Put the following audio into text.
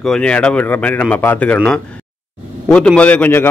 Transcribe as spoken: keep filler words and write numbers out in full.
கொஞ்சம் இடம் விடுற மாதிரி நம்ம பார்த்துக்கிறணும். ஊற்றும் போதே கொஞ்சம்.